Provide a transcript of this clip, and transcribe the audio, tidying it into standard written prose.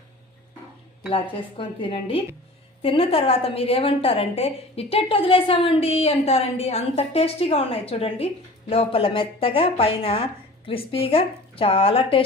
ఇలా చేసుకొని తినండి. తిన్న తర్వాత మీరేమంటారంటే ఇట్టెట్టు వదిలేసామండి అంటారండి. అంత టేస్టీగా ఉన్నాయి చూడండి. లోపల మెత్తగా, పైన క్రిస్పీగా, చాలా టేస్ట్.